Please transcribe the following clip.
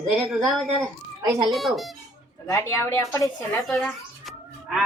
ઘરે તો જાવ ત્યારે પૈસા લેતો આવું. તો ગાડી આવડે પડી જ છે, લેતો જા. હા.